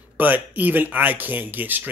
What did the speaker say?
But even I can't get straight.